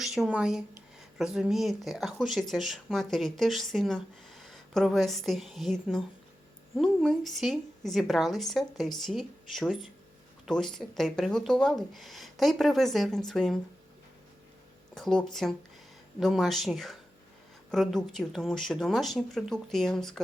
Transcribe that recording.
Коштів має, розумієте? А хочеться ж матері теж сина провести гідно. Ну, ми всі зібралися та й всі щось хтось та й приготували. Та й привезе він своїм хлопцям домашніх продуктів, тому що домашні продукти, я вам скажу.